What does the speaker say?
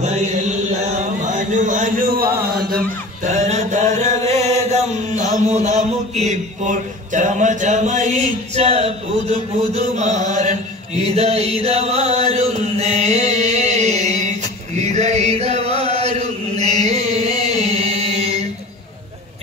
എല്ലാം അനുവാദം തര തര വേഗം നമുക്കിപ്പോൾ ചമ ചമയിച്ച പുതു പുതുമാരൻ ഇത ഇത വാരുന്നേ, ഇത ഇത വാരുന്നേ.